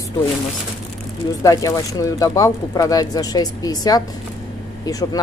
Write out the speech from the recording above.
Стоимость. Плюс дать овощную добавку, продать за 6,50. И чтобы